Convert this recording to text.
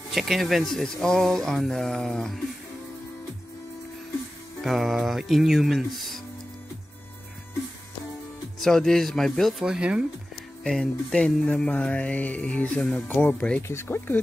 Checking events is all on Inhumans. So this is my build for him, and then he's on a Gorebreak. It's quite good.